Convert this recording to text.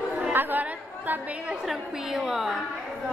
Agora tá bem mais tranquilo, ó.